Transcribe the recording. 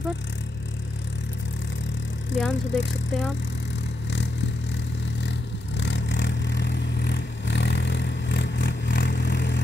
पर ध्यान से देख सकते हैं आप।